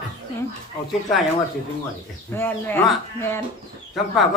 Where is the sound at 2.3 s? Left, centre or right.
Centre.